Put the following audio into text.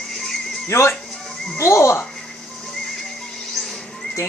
You know what? Blow up!